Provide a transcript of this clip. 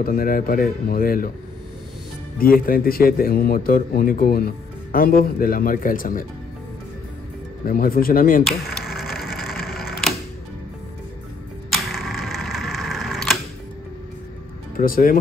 Botonera de pared modelo 1037 en un motor único 1, ambos de la marca Elsamed. Vemos el funcionamiento. Procedemos.